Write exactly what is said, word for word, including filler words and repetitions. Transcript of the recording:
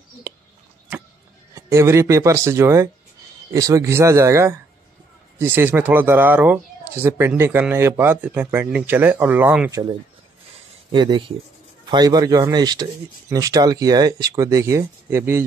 Every paper से जो है इसमें घिसा जाएगा, जिससे इसमें थोड़ा दरार हो, जिसे पेंटिंग करने के बाद इसमें पेंटिंग चले और लॉन्ग चले। ये देखिए फाइबर जो हमने इंस्टॉल किया है, इसको देखिए ये भी।